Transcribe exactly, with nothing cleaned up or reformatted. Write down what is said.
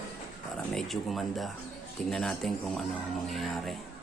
Para medyo gumanda. Tingnan natin kung ano ang mangyayari.